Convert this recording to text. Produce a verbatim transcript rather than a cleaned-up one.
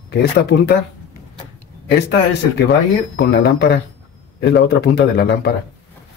Que esta punta, esta es el que va a ir con la lámpara. Es la otra punta de la lámpara.